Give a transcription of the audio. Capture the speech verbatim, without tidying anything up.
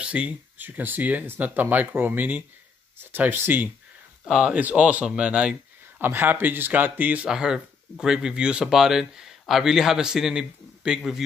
C, as you can see it. It's not the micro or mini, it's a Type C. Uh, it's awesome, man. I, I'm happy I just got these. I heard great reviews about it. I really haven't seen any big reviews.